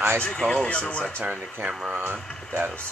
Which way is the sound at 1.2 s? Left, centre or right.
Right.